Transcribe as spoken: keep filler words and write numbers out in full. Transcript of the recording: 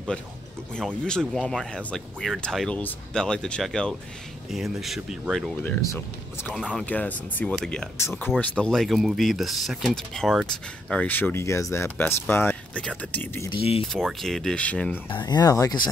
But you know, usually Walmart has like weird titles that I like to check out, and they should be right over there. So let's go on the hunt, guys, and see what they got. So of course, the Lego Movie, the second part. I already showed you guys that Best Buy. They got the D V D, four K edition. Uh, yeah, like I said,